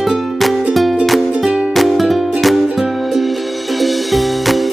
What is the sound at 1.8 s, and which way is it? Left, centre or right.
Music, centre.